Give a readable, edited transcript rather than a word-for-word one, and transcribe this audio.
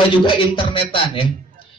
Juga internetan ya.